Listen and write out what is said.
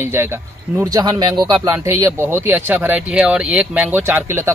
मिल जाएगा। नूरजहान मैंगो का प्लांट है, ये बहुत ही अच्छा वैरायटी है और एक मैंगो 4 किलो तक।